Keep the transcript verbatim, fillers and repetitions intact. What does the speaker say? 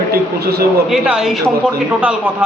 প্রসেসেও এটা এই সম্পর্কে টোটাল কথা।